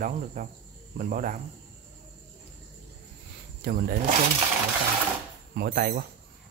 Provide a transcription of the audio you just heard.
Đón được đâu, mình bảo đảm. Cho mình để nó xuống, mỏi tay quá.